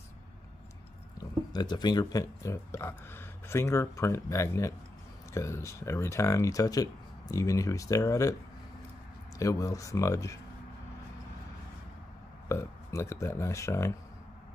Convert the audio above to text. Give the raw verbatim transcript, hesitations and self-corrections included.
That's a fingerprint, uh, fingerprint magnet, because every time you touch it, even if you stare at it, it will smudge. But look at that nice shine.